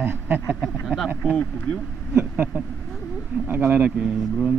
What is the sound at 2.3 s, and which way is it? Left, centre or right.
Speech, right.